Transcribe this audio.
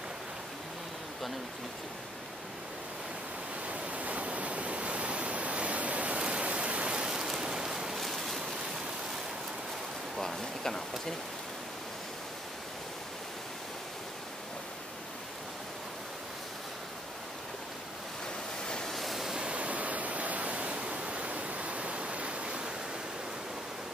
Ikannya lucu-lucu. Banyak ikan apa sih ini?